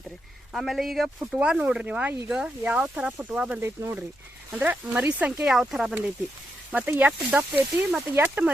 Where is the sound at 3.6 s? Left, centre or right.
Right.